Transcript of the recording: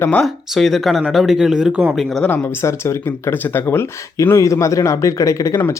So இதற்கான நடவடிக்கைகள் இருக்கும் அப்படிங்கிறத நம்ம விசாரித்த வரைக்கும் கிடைச்ச தகவல். இன்னும் இது மாதிரியான அப்டேட் கிடைக்க கிடைக்க நம்ம.